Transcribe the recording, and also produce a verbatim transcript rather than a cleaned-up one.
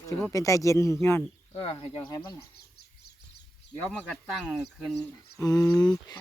สิบ่เป็นตาเย็นย้อน เออให้จังให้มัน เดี๋ยวมันก็ตั้งขึ้น อืม